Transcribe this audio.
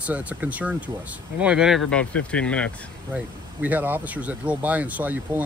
It's a concern to us. I've only been here for about 15 minutes. Right. We had officers that drove by and saw you pulling.